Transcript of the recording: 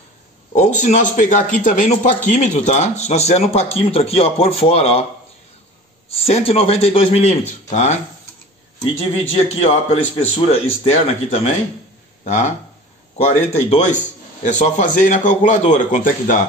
Ou se nós pegar aqui também no paquímetro, tá? Se nós fizermos no paquímetro aqui, ó, por fora, ó, 192 milímetros, tá? E dividir aqui, ó, pela espessura externa aqui também, tá? 42, é só fazer aí na calculadora quanto é que dá.